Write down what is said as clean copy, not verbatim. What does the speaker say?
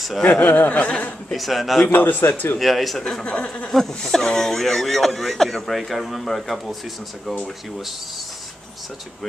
He's another We've noticed that too. Yeah, he's a different Pau. So yeah, we all get a break. I remember a couple of seasons ago where he was such a great.